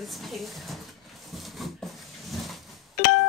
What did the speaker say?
It's pink.